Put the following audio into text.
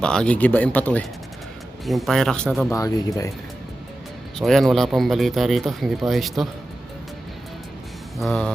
Baka gigibain pa to eh. Yung Pyrax na to baka gigibain. So ayan, wala pang balita rito. Hindi pa ayos to.